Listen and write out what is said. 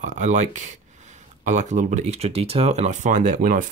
I like a little bit of extra detail, and I find that when I